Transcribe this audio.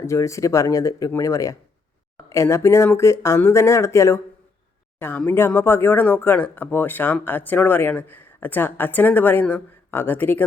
ജ്യോത്സ്യര് പറഞ്ഞത് രുക്മിണി പറയാ. എന്നാൽ പിന്നെ നമുക്ക് അന്ന് തന്നെ നടത്തിയാലോ? ശ്യാമിന്റെ അമ്മ പകയോടെ നോക്കുകയാണ്. അപ്പോൾ ശ്യാം അച്ഛനോട് പറയാണ്, അച്ഛനെന്ത് പറയുന്നു? അകത്തിരിക്കുന്ന.